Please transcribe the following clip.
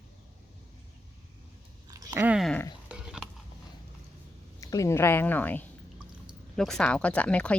กลิ่นแรงหน่อย ลูกสาวก็จะไม่ค่อย